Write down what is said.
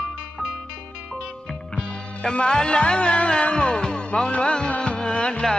တမလန်းကိုမောင်လွမ်းလှ။